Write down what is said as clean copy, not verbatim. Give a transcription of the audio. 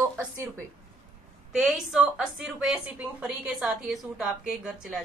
80 रुपए, 2380 रुपए shipping free के साथ ये सूट आपके घर चला।